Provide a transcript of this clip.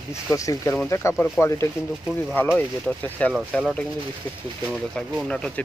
বিস্কস সিল্কের মধ্যে, কাপড়ের কোয়ালিটি কিন্তু খুবই ভালো। এই যেটা হচ্ছে স্যালোয়ারটা কিন্তু বিস্কস সিল্কের মধ্যে থাকবে। ওড়নাটা হচ্ছে।